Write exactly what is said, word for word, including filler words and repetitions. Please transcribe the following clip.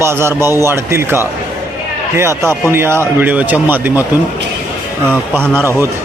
बाजारभाव वाढतील का, हे आता आपण या व्हिडिओच्या माध्यमातून अ, पाहणार आहोत.